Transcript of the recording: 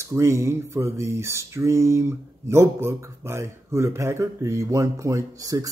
Screen for the Stream Notebook by Hewlett Packard, the 1.6